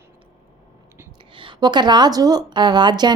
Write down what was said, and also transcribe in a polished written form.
ఒక రాజు ఆ రాజ్యాన్ని.